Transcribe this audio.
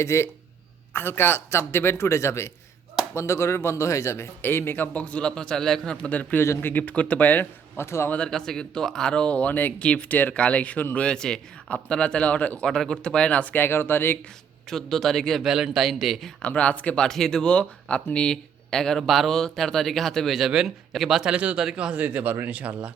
এই যে হালকা চাপ দেবেন, টুটে যাবে, বন্ধ করবেন, বন্ধ হয়ে যাবে। এই মেকআপ বক্সগুলো আপনারা চাইলে এখন আপনাদের প্রিয়জনকে গিফট করতে পারেন, অথবা আমাদের কাছে কিন্তু আরও অনেক গিফটের কালেকশন রয়েছে, আপনারা চাইলে অর্ডার করতে পারেন। আজকে 11 তারিখ, 14 তারিখে ভ্যালেন্টাইন ডে, আমরা আজকে পাঠিয়ে দেবো, আপনি 11, 12, 13 তারিখে হাতে পেয়ে যাবেন, বা চাইলে 14 তারিখে হাতে দিতে পারবেন ইনশাআল্লাহ।